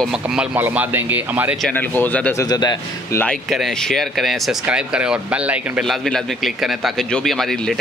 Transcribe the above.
मुकम्मल मालूमात देंगे। हमारे चैनल को ज़्यादा से ज़्यादा लाइक करें, शेयर करें, सब्सक्राइब करें और बेल आइकन पर लाजमी लाजमी क्लिक करें ताकि जो भी हमारी लेटेस्ट।